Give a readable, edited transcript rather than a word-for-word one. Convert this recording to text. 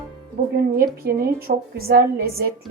Bugün yepyeni, çok güzel, lezzetli.